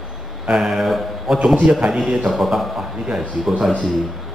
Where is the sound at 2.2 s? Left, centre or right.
Centre.